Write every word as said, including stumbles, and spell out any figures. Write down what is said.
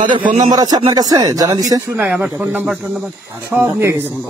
তাদের phone number আছে আপনার কাছে জানা দিছে? কিছু নাই, আমার phone number tone number সব নিয়ে গেছে।